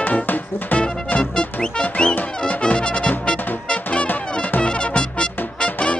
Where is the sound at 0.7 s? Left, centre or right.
Left.